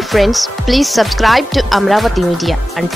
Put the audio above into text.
Friends, please subscribe to Amravati Media and